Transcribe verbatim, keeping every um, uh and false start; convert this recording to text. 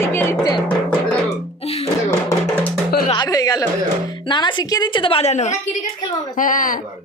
শিখিয়ে দিচ্ছে। ওর রাগ হয়ে গেল। নানা শিখিয়ে দিচ্ছে তো বাজানো। ক্রিকেট খেলবো আমরা। হ্যাঁ।